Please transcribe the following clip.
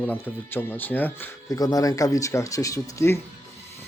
Lampę wyciągnąć, nie? Tylko na rękawiczkach czyściutki.